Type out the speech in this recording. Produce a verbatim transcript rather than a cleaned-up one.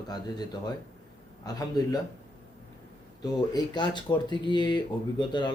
কাজে যেতে হয়, আলহামদুলিল্লাহ। তো এই কাজ করতে গিয়ে অভিজ্ঞতার।